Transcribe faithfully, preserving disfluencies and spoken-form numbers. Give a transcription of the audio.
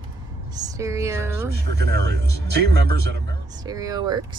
Stereo. Stricken areas. Team members at America. Stereo works.